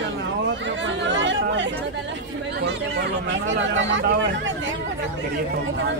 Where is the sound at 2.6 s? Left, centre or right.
Right.